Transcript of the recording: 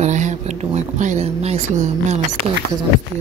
But I have her doing quite a nice little amount of stuff because I'm still